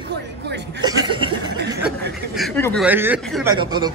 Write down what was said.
We gonna be right here. We're not gonna throw no.